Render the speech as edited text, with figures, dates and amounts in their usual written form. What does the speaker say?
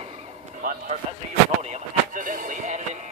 But Professor Utonium accidentally added an